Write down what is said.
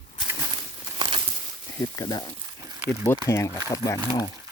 เห็ดกระด้างเห็ดบดแห้งล่ะครับบ้านเฮา